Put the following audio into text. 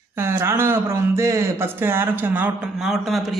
ராமநாதபுரம் வந்து ஃபஸ்ட்டு ஆரம்பித்த மாவட்டமாக பிரிச்சு.